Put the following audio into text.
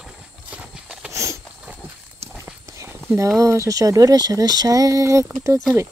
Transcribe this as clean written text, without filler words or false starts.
Đó, cho đứa đó sợ sai, cô tôi sẽ bị.